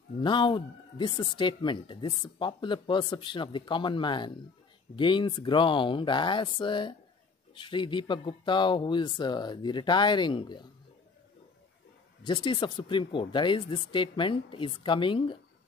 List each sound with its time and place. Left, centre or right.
0.2 s speech: left
12.2 s speech: centre